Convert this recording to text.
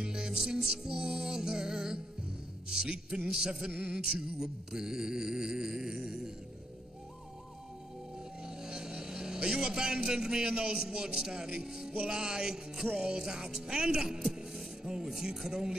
Lives in squalor, sleeping seven to a bed. You abandoned me in those woods, Daddy. Well, I crawled out and up. Oh, if you could only